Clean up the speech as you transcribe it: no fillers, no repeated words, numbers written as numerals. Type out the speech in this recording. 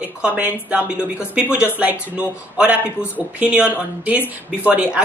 A comment down below, because people just like to know other people's opinion on this before they